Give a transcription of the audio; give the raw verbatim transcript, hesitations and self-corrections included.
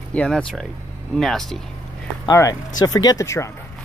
Yeah, that's right. Nasty. All right, so forget the trunk.